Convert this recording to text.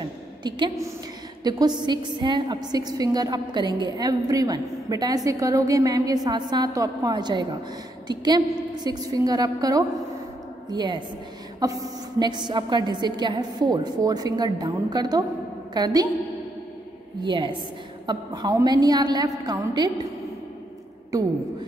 ठीक है, देखो 6 है, अब 6 फिंगर अप करेंगे एवरीवन। बेटा ऐसे करोगे मैम के साथ साथ तो आपको आ जाएगा। ठीक है, 6 फिंगर अप करो, यस। अब नेक्स्ट आपका डिजिट क्या है? 4। 4 फिंगर डाउन कर दो, कर दी, यस। अब how many are left, count it, 2।